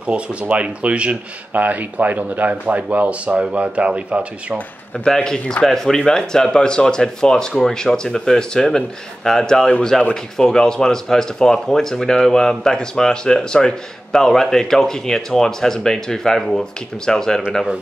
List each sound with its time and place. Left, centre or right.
0.0 s speech: right
1.5 s speech: right
4.9 s speech: centre